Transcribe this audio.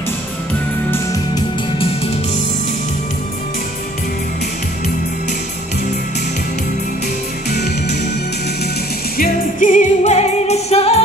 究竟为了什？